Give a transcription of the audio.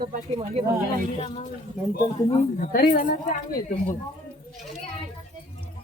पाठीमागे बघायचं. नंतर तुम्ही म्हातारी जाणार तर आम्ही येतो मग.